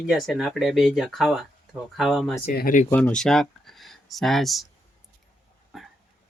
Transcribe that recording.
ગયા છે ને આપણે બે ગયા ખાવા. તો ખાવામાં છે હરીખવાનું શાક, છાશ.